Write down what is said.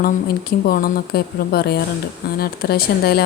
എനിക്കും പോകണം എന്നൊക്കെ എപ്പോഴും പറയാറുണ്ട്. അങ്ങനെ അടുത്ത പ്രാവശ്യം എന്തായാലും.